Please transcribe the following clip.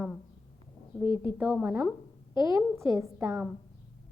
వీటితో మనం ఏం చేస్తాం?